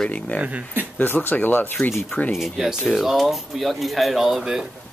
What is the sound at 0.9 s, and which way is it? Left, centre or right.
Speech, left.